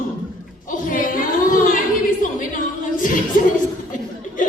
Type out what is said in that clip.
โอเคไม่ต้องกลัวให้พี่ไปส่งให้น้องเลย ใช่ใช่ใช่